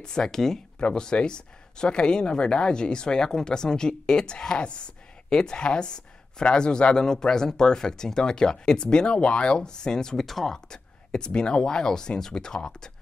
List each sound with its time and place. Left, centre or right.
0.0 s speech: centre